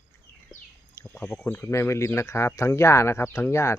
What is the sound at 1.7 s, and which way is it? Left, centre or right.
Speech, left.